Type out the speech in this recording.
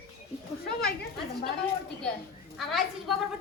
সবাই গেছে। আর আইসিস বাবার।